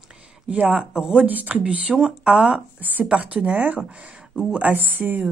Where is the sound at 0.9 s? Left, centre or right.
Centre.